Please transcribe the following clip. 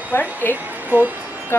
पर एक कोट का।